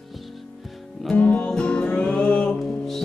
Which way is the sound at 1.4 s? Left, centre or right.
Centre.